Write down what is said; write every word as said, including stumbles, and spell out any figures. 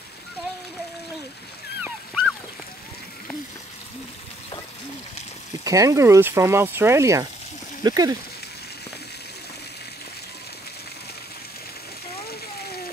Kangaroo. The kangaroo is from Australia. Look at it.